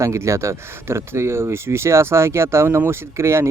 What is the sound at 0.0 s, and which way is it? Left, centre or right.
Speech, right.